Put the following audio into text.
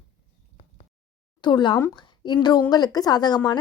துலாம், இன்று உங்களுக்கு சாதகமான.